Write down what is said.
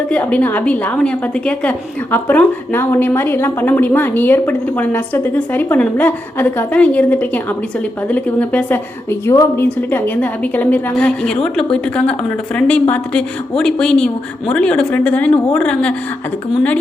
அப்படின்னு அபி லாவண்யா பார்த்து கேட்க, அப்புறம் நான் உன்னை மாதிரி எல்லாம் பண்ண முடியுமா, நீ ஏற்படுத்திட்டு போன நஷ்டத்துக்கு சரி பண்ணணும்ல, அதுக்காக தான் நான் இங்கே இருந்துட்டு இருக்கேன் அப்படின்னு சொல்லி பதிலுக்கு இவங்க பேச, ஐயோ அப்படின்னு சொல்லிட்டு அங்கேருந்து அபி கிளம்பிடுறாங்க. இங்கே ரோட்டில் போயிட்டு இருக்காங்க. அவனோட ஃப்ரெண்டையும் பார்த்துட்டு ஓடி போய் நீ முரளியோட ஃப்ரெண்டு தானேன்னு ஓடுறாங்க. அதுக்கு முன்னாடி.